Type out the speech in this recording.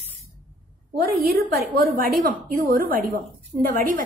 ஒரு வடிவம், இது ஒரு வடிவம். இந்த வடிவ.